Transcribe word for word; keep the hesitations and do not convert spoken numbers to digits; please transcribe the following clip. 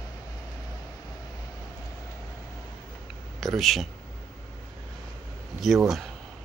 Короче, дело.